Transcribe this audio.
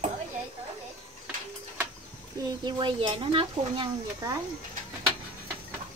Chị quay về nó nói phu nhân về tới.